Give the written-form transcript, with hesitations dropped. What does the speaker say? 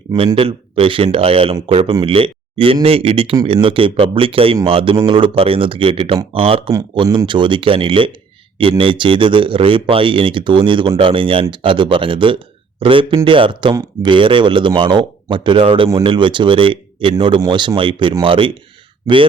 Mental patient ആയാലും കുഴപ്പമില്ലേ? എന്നെ ഇടിക്കും എന്നൊക്കെ പബ്ലിക്കായി മാധ്യമങ്ങളോട് പറയുന്നത് കേട്ടിട്ടും ആർക്കും ഒന്നും ചോദിക്കാനില്ലേ? എന്നെ ചെയ്തത് റേപ്പായി എനിക്ക് തോന്നിയത് കൊണ്ടാണ് ഞാൻ അത് പറഞ്ഞത്. റേപ്പിന്റെ അർത്ഥം വേറെ വല്ലതുമാണോ? മറ്റൊരാളുടെ മുന്നിൽ വെച്ച് വരെ എന്നോട് മോശമായി പെരുമാറി. വേറെ.